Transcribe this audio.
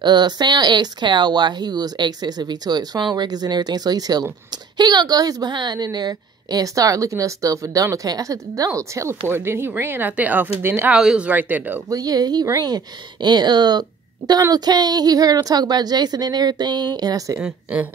Sam asked Cal why he was accessing Victoria's phone records and everything, so he tell him he gonna go his behind in there and start looking up stuff. And Donald came. I said, Donald teleport. Then he ran out that office. Then, oh, it was right there though. But yeah, he ran. And Donald came. He heard him talk about Jason and everything. And I said,